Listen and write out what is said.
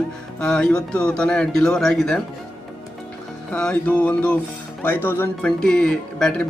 ಇವತ್ತು ತಾನೇ ಡೆಲಿವರ್ ಆಗಿದೆ. ಇದು ಒಂದು 5020 ಬ್ಯಾಟ್ರಿ.